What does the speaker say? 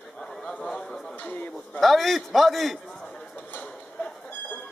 David, mladý!